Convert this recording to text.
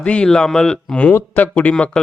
அது இல்லாமல் மூத்த குடிமக்கள்.